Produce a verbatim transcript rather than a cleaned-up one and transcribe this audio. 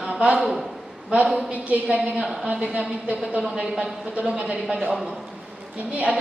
Baru baru fikirkan dengan dengan minta pertolongan daripada pertolongan daripada Allah. Ini adalah.